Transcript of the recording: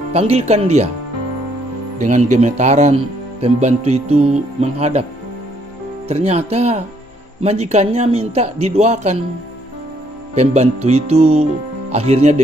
Panggilkan dia." Dengan gemetaran, pembantu itu menghadap. Ternyata majikannya minta didoakan. Pembantu itu akhirnya.